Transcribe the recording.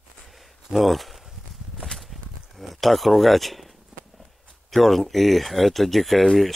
Ну, так ругать терн и это дикая